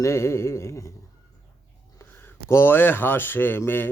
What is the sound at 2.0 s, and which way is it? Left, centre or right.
Speech, left.